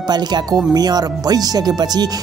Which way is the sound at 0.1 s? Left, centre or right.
Right.